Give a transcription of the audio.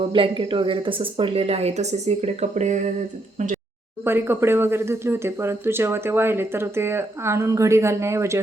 Blanket वगैरे तसंच पडलेलं आहे. तसेच इकडे कपडे, म्हणजे दुपारी कपडे वगैरे धुतले होते, परंतु जेव्हा ते वाळले तर ते आणून घडी घालण्याऐवजी.